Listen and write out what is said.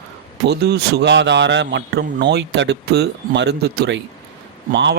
பொது சுகாதார மற்றும் நோய் தடுப்பு மருந்துத்துறை. மாவட்ட.